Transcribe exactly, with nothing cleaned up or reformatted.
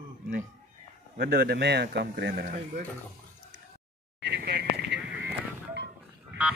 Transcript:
नहीं वड्डे वड्डे मैं काम करेंदा।